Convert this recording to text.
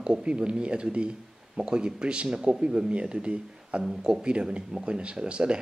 ꯀꯣꯛꯄꯤꯕ ꯃꯤ ꯑꯗꯨꯗꯤ, ꯃꯈꯣꯏꯒꯤ ꯄ꯭ꯔꯤꯁꯁꯤꯡꯅ ꯀꯣꯛꯄꯤꯕ ꯃꯤ ꯑꯗꯨꯗꯤ ꯑꯗꯨꯝ ꯀꯣꯛꯄꯤꯔꯕꯅꯤ, ꯃꯈꯣꯏꯅ ꯁꯔꯒ ꯆꯠꯂꯦ꯫